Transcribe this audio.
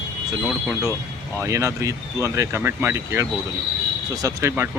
So ನೋಡಿಕೊಂಡು ಏನಾದರೂ ಇತ್ತು ಅಂದರೆ ಕಮೆಂಟ್ ಮಾಡಿ ಕೇಳ್ಬೋದು ನೀವು. ಸೊ ಸಬ್ಸ್ಕ್ರೈಬ್ ಮಾಡ್ಕೊಂಡು.